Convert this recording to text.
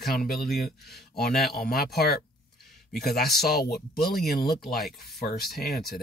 Accountability on that on my part, because I saw what bullying looked like firsthand today.